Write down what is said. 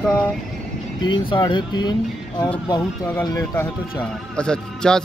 का 3, 3.5 और बहुत अगर लेता है तो 4। अच्छा, 4।